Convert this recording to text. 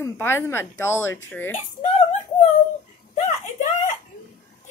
Can buy them at Dollar Tree. It's not a Wicklow. That.